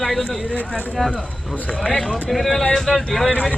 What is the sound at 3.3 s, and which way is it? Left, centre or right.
Speech, left.